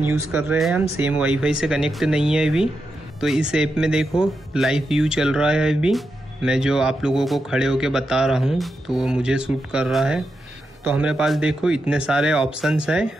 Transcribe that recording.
Use कर रहे हैं हम, सेम वाईफाई से कनेक्ट नहीं है अभी। तो इस ऐप में देखो लाइव व्यू चल रहा है अभी। मैं जो आप लोगों को खड़े होके बता रहा हूँ तो वो मुझे सूट कर रहा है। तो हमारे पास देखो इतने सारे ऑप्शंस हैं।